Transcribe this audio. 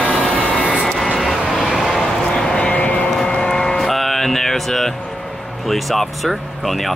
And there's a police officer going the